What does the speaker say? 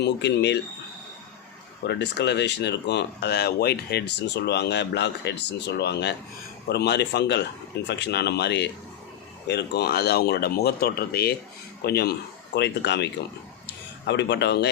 மூக்கின் மேல் ஒரு டிஸ்கலரேஷன் இருக்கும். அதை ஒயிட் ஹெட்ஸ்ன்னு சொல்லுவாங்க, பிளாக் ஹெட்ஸ்ன்னு சொல்லுவாங்க. ஒரு மாதிரி ஃபங்கல் இன்ஃபெக்ஷன் ஆன மாதிரி இருக்கும். அது அவங்களோட முகத்தோற்றத்தையே கொஞ்சம் குறைத்து காமிக்கும். அப்படிப்பட்டவங்க.